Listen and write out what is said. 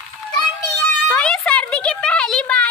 तो ये सर्दी की पहली बारिश।